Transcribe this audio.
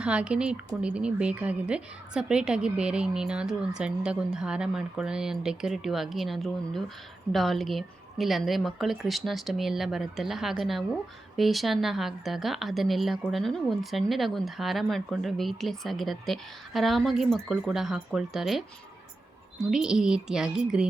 ಹಾಗೆಯೇ ಇಟ್ಕೊಂಡಿದ್ದೀನಿ. ಬೇಕಾಗಿದ್ದರೆ ಸಪ್ರೇಟಾಗಿ ಬೇರೆ ಇನ್ನೇನಾದರೂ ಒಂದು ಸಣ್ಣದಾಗಿ ಒಂದು ಹಾರ ಮಾಡ್ಕೊಳ್ಳೋಣ, ಡೆಕೋರೇಟಿವ್ ಆಗಿ ಏನಾದರೂ ಒಂದು ಡಾಲ್ಗೆ, ಇಲ್ಲಾಂದರೆ ಮಕ್ಕಳು ಕೃಷ್ಣಾಷ್ಟಮಿ ಎಲ್ಲ ಬರುತ್ತಲ್ಲ, ಆಗ ನಾವು ವೇಷನ ಹಾಕಿದಾಗ ಅದನ್ನೆಲ್ಲ ಕೂಡ ಒಂದು ಸಣ್ಣದಾಗಿ ಒಂದು ಹಾರ ಮಾಡಿಕೊಂಡ್ರೆ ವೆಯ್ಟ್ಲೆಸ್ ಆಗಿರುತ್ತೆ, ಆರಾಮಾಗಿ ಮಕ್ಕಳು ಕೂಡ ಹಾಕ್ಕೊಳ್ತಾರೆ. ನೋಡಿ, ಈ ರೀತಿಯಾಗಿ ಗ್ರೀನ್.